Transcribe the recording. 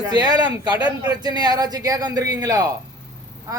சேலம் கடன் பிரச்சனை யாராச்சும் கேட்க வந்திருக்கீங்களா?